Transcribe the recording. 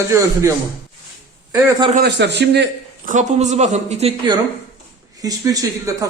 Örtülüyor mu? Evet arkadaşlar, şimdi kapımızı bakın itekliyorum. Hiçbir şekilde.